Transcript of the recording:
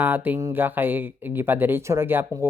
tingga kay gipadiretso ra gyapon ko.